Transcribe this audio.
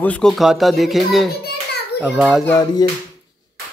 उसको खाता देखेंगे, आवाज़ आ रही है।